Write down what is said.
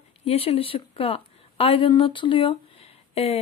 Yeşil ışıkla aydınlatılıyor.